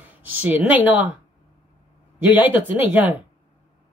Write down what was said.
Sim neej no yus yog ib tug txiv neej yawg.